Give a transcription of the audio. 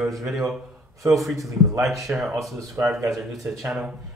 This video, feel free to leave a like, share, and also subscribe if you guys are new to the channel.